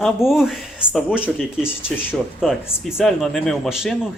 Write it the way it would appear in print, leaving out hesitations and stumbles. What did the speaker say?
Або ставочок якийсь чи що. Так, спеціально не мив машину.